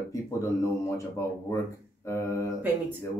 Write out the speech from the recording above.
People don't know much about work permit. The